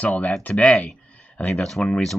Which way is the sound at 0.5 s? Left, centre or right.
Centre.